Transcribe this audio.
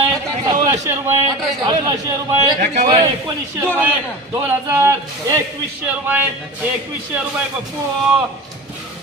1600 रुपये, 1800 रुपये, 1900 रुपये, 2000, 2100 रुपये, 2100 रुपये पप्पू.